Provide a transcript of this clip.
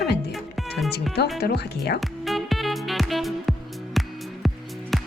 하면 돼요. 전 지금부터 하도록 할게요.